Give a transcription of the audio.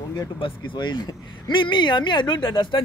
Ongea tu basi Kiswahili. Me, I don't understand.